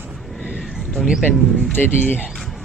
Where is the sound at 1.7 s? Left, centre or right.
Left.